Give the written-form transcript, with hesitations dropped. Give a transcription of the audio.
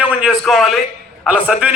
చేసుకోవాలి. అలా సద్వినియోగం.